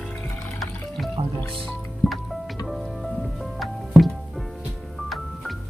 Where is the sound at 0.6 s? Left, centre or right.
Centre.